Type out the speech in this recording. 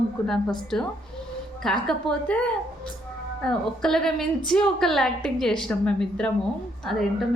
అనుకున్నాను ఫస్ట్. కాకపోతే ఒక్కరిని మించి ఒకళ్ళు యాక్టింగ్ చేసినాం మేమిద్దరము. అదేంటో.